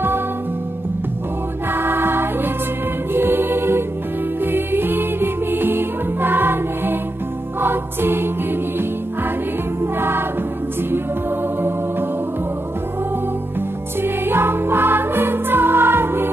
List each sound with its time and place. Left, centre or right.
1.7 s music: right
9.9 s music: right
14.0 s music: right